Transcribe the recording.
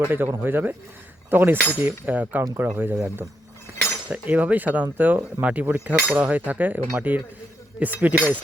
পুরোটাই যখন হয়ে যাবে তখন এসপিটি কাউন্ট করা হয়ে যাবে একদম। তা এভাবেই সাধারণত মাটি পরীক্ষা করা হয়ে থাকে এবং মাটির এসপিটি বা।